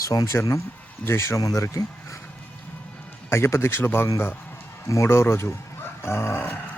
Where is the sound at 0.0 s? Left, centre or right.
Left.